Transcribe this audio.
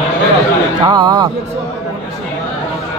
હા હા.